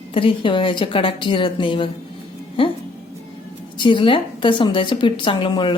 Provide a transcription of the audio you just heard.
तरी हे बघा, याच्या कडा चिरत नाही बघा. हं, चिरल्या तर समजायचं पीठ चांगलं मळलं.